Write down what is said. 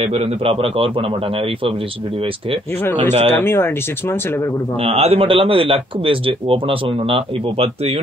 பேர் வந்து ப்ராப்பராக கவர் பண்ண மாட்டாங்க ரீஃபர்பிஷ்டு டிவைஸ்க்கு. கம்மி வாரண்டி 6 months சில பேர் கொடுப்பாங்க. அது மட்டும் இல்லாமல் இது லக் பேஸ்டு. ஓப்பனாக சொல்லணும்னா இப்போ 10